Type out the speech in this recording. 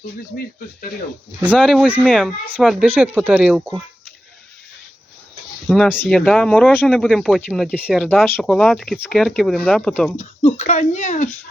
То візьміть хтось тарілку. Зараз візьмемо. Сват біжить по тарілку. У нас є, да? Морожене будемо потім на десерт, да? Шоколадки, цукерки будемо, да, потім. Ну, конечно.